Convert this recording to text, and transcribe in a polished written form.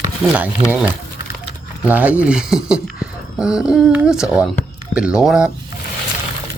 มันหลายแฮงนะ หลายอีหลี เออ สะออน เป็นโลนะครับ